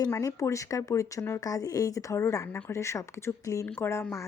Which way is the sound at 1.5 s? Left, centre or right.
Left.